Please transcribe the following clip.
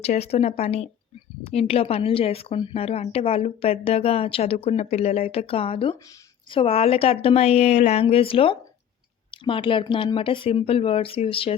చేస్తున్న పని ఇంట్లో పనులు చేసుకుంటున్నారు. అంటే వాళ్ళు పెద్దగా చదువుకున్న పిల్లలైతే కాదు. సో వాళ్ళకి అర్థమయ్యే లాంగ్వేజ్లో మాట్లాడుతున్నారు అనమాట. Simple words use.